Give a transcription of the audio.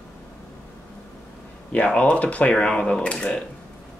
Yeah, I'll have to play around with it a little bit.